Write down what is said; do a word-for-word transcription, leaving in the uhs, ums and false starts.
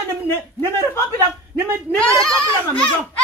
Ne, ne, ne me réponds plus dans, ne me, ne me réponds plus dans ma maison.